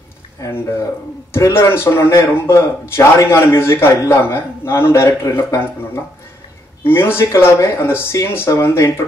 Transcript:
And த்ரில்லர்னு சொன்னோடனே ரொம்ப ஜாரிங்கான மியூசிக்காக இல்லாமல் நானும் டைரக்டர் என்ன பிளான் பண்ணோம்னா மியூசிக்கலாகவே அந்த சீன்ஸை வந்து.